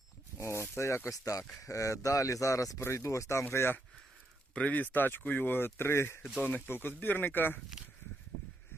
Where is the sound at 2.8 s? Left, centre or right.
Left.